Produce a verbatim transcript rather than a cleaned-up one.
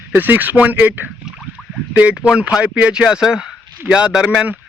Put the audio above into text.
हे six point eight ते eight point five P H हे असं या दरम्यान.